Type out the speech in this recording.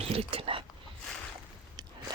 Pilknä.